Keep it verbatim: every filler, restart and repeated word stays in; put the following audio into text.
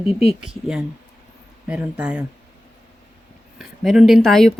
Bibig. Yan. Meron tayo. Meron din tayo.